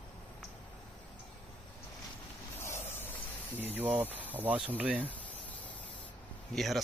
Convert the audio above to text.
ये जो आप आवाज़ सुन रहे हैं ये है।